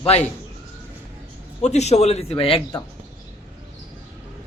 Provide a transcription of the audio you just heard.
ভাই 2500 বলে দিছি ভাই, একদম।